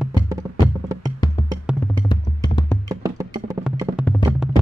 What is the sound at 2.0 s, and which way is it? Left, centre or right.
Music, centre.